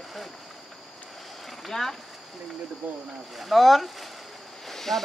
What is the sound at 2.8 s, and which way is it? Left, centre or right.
Speech, right.